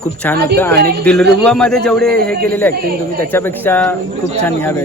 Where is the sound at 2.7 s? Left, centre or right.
Right.